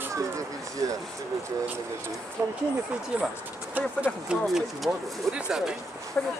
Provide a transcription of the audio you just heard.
这个飞机，这个叫那个谁？老鹰的飞机嘛，它也飞得很高。 What is that? 它就。